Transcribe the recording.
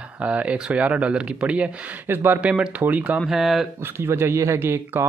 $111 की पड़ी है। इस बार पेमेंट थोड़ी कम है, उसकी वजह यह है कि काम।